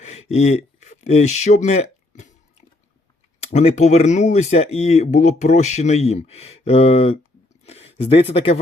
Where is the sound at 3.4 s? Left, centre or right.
Left.